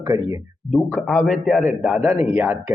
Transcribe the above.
કરીએ. દુઃખ આવે ત્યારે દાદાને યાદ કરીએ.